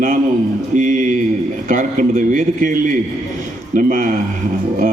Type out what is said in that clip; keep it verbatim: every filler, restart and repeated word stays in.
ನಾನು ಈ ಕಾರ್ಯಕ್ರಮದ ವೇದಿಕೆಯಲ್ಲಿ ನಮ್ಮ.